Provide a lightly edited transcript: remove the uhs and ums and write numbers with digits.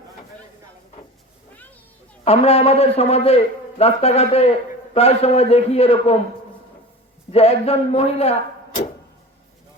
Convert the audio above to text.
আমরা আমাদের সমাজে রাস্তাঘাটে প্রায় সময় দেখি এরকম যে একজন মহিলা।